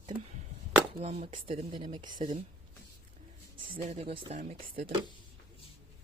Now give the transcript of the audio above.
Kullanmak istedim, denemek istedim. Sizlere de göstermek istedim.